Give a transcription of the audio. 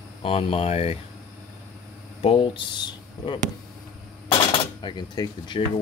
On my bolts, I can take the jig